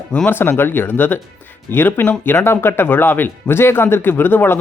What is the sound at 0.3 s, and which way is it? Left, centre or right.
Speech, left.